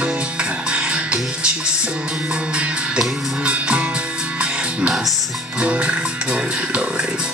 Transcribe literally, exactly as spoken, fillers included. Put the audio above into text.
Dici sono demone, ma se porto l'orecchio.